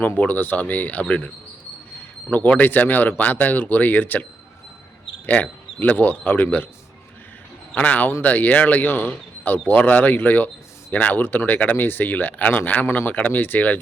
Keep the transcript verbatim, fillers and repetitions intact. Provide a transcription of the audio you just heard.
போடுங்க சாமி அப்படின்னு. இன்னும் கோட்டை சாமி அவரை பார்த்தா இவருக்கு ஒரே எரிச்சல். ஏன் இல்லை போ அப்படிம்பார். ஆனால் அந்த ஏழையும் அவர் போடுறாரோ இல்லையோ, ஏன்னா அவர் தன்னுடைய கடமையை செய்யலை, ஆனால் நாம் நம்ம கடமையை செய்யலைன்னு.